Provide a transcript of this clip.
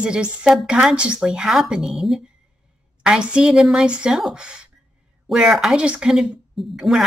It is subconsciously happening. I see it in myself, where I just kind of, when